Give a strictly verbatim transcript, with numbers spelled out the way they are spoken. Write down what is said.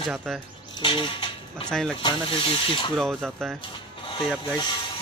जाता है, तो अच्छा नहीं लगता है ना फिर कि चीज़ पूरा हो जाता है। तो ये आप गाइस।